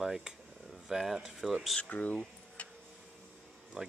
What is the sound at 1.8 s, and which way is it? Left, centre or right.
Speech, left.